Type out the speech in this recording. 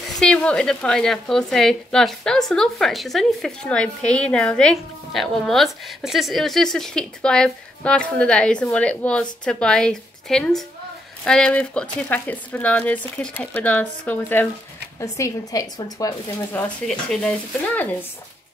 Steve wanted a pineapple, so large. That was an offer actually. It's only 59p in Aldi. That one was. It was just as cheap to buy a large one of those than what it was to buy tinned. And then we've got two packets of bananas. The kids take bananas to school with them, and Stephen takes one to work with him as well, so we get two loads of bananas.